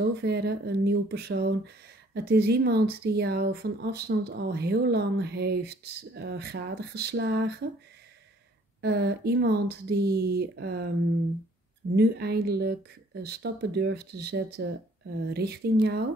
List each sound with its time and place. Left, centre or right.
0.2 s speech: right
8.8 s speech: right
11.9 s speech: right